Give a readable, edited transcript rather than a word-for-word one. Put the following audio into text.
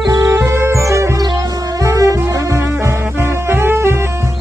(no speech)